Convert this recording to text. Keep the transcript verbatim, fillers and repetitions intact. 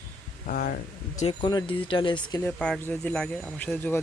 আর যে কোনো ডিজিটাল স্কেলের পার্ট যদি লাগে আমার সাথে যোগাযোগ।